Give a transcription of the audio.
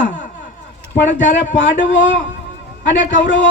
પણ જ્યારે પાંડવો અને કૌરવો.